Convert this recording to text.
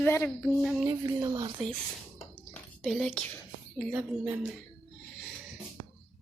Ver bilmem ne villalardayız. Belek villa bilmem ne.